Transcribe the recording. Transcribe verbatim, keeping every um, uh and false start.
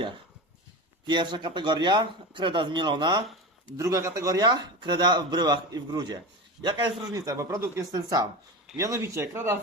Pierwsza kategoria, kreda zmielona. Druga kategoria, kreda w bryłach i w grudzie. Jaka jest różnica? Bo produkt jest ten sam. Mianowicie kreda.